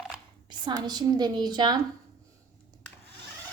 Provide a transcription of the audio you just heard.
Bir saniye, şimdi deneyeceğim.